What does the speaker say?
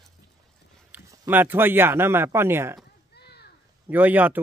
Mas txhua yam no mas poj niam yuav yog tus.